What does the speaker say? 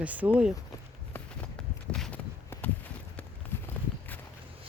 Красою.